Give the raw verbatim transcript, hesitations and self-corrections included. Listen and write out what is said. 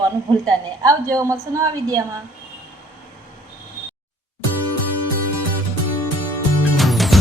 ભૂલતા નહીં. આવજો, મળશું નવા વિડીયોમાં.